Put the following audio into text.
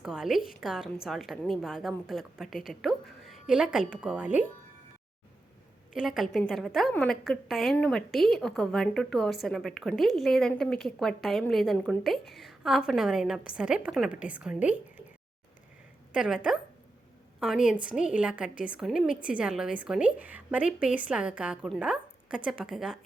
కారం, సాల్ట్ అన్నీ బాగా ముక్కలకు పట్టేటట్టు ఇలా కలుపుకోవాలి. ఇలా కలిపిన తర్వాత మనకు టైంను బట్టి ఒక 1 to 2 hours అయినా పెట్టుకోండి. లేదంటే మీకు ఎక్కువ టైం లేదనుకుంటే half an hour అయినా సరే పక్కన పెట్టేసుకోండి. తర్వాత ఆనియన్స్ని ఇలా కట్ చేసుకొని మిక్సీ జార్లో వేసుకొని, మరీ పేస్ట్ లాగా కాకుండా కచ్చపక్కగా.